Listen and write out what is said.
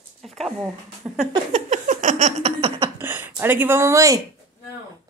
Vai ficar bom. Olha aqui pra mamãe. Não.